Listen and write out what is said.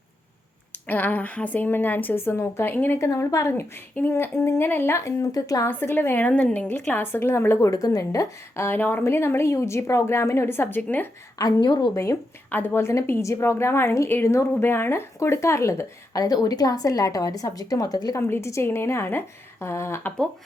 Assignment answers നോക്കുക, ഇങ്ങനെയൊക്കെ നമ്മൾ പറഞ്ഞു. ഇനി ഇങ്ങനെയല്ല, നിങ്ങൾക്ക് ക്ലാസ്സുകൾ വേണമെന്നുണ്ടെങ്കിൽ ക്ലാസ്സുകൾ നമ്മൾ കൊടുക്കുന്നുണ്ട്. നോർമലി നമ്മൾ UG പ്രോഗ്രാമിന് ഒരു സബ്ജക്റ്റിന് 500 രൂപയും അതുപോലെ തന്നെ PG programme ആണെങ്കിൽ 700 രൂപയാണ് കൊടുക്കാറുള്ളത്. അതായത് ഒരു ക്ലാസ് അല്ല കേട്ടോ, ഒരു സബ്ജക്റ്റ് മൊത്തത്തിൽ കംപ്ലീറ്റ് ചെയ്യുന്നതിനാണ്. അപ്പോൾ.